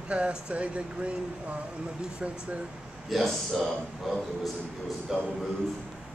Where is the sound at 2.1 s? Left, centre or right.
Right.